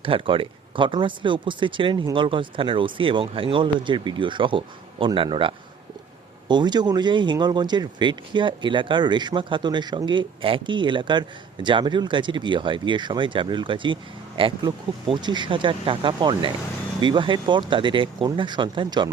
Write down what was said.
উদ্ধার করে। ঘটনাস্থলে উপস্থিত ছিলেন হিঙ্গলগঞ্জ থানার ওসি এবং হিঙ্গলগঞ্জের বিডিও সহ অন্যান্যরা। অভিযোগ অনুযায়ী হিঙ্গলগঞ্জের ভেটকিয়া এলাকার রেশমা খাতুনের সঙ্গে একই এলাকার জামিরুল গাজীর বিয়ে হয়। বিয়ের সময় জামিরুল গাজী 1,25,000 টাকা পণ নেয়। বিবাহের পর তাদের এক কন্যা সন্তান জন্ম।